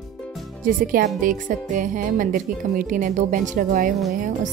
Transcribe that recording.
जैसे कि आप देख सकते हैं, मंदिर की कमेटी ने 2 बेंच लगवाए हुए हैं। उस